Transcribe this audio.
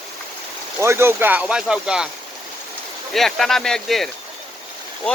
ওই দৌকা, ওবায় চাউক্কা। একটানা মেঘ দের।